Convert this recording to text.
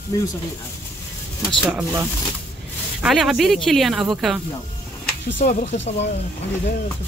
170,000. ما شاء الله. علي عبيلي كيليان افوكا. شو السبب رخص علي ده؟